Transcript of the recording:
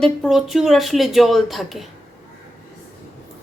প্রচুর আসলে জল থাকে।